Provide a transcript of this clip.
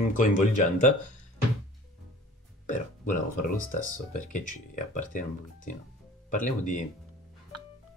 Coinvolgente. Però volevo fare lo stesso perché ci appartiene un pochettino. Parliamo di